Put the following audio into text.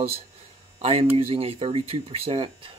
I am using a 32%